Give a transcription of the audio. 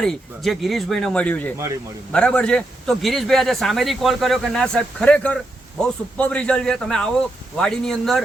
જે ગિરીશભાઈને મળ્યું છે. મળી મળી. બરાબર છે. તો ગિરીશભાઈ આજે સામેથી કોલ કર્યો કે ના સાહેબ, ખરેખર બહુ સુપર રિઝલ્ટ છે, તમે આવો વાડીની અંદર.